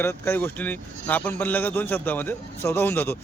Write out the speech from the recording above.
करत काही गोष्टींनी आणि आपण पण लगेच दोन शब्दामध्ये सौदा होऊन जातो.